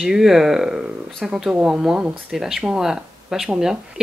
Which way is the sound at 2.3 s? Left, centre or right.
Centre.